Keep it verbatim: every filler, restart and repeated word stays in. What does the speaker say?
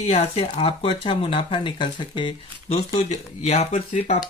यहाँ से आपको अच्छा मुनाफा निकल सके। दोस्तों यहाँ पर सिर्फ आप।